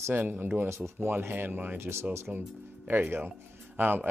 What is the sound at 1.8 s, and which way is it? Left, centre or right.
Speech, right.